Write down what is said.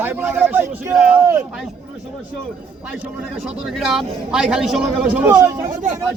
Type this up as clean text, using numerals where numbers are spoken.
16 গ্রাম, 16 টাকা 17 গ্রাম, আই খালি 16 গেল 1600।